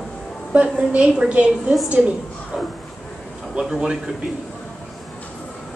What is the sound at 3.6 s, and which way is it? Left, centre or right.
Speech, right.